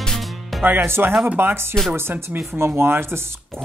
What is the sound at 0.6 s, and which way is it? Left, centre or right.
Speech, right.